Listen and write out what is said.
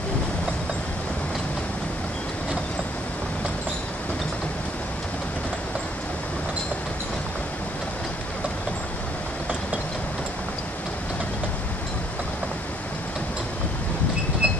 (no speech)